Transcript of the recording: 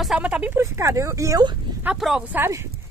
Nossa alma tá bem purificada. E eu aprovo, sabe?